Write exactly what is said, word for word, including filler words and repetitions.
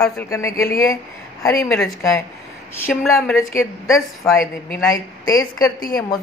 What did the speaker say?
हासिल करने के लिए हरी मिर्च खाएं। शिमला मिर्च के दस फ़ायदे। बीनाई तेज़ करती है।